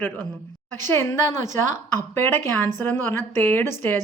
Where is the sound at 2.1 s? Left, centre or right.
Left.